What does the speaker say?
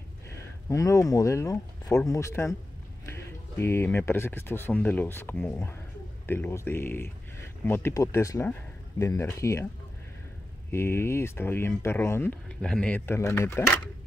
Un nuevo modelo Ford Mustang. Y me parece que estos son de los como tipo Tesla de energía. Y está bien perrón, la neta, la neta.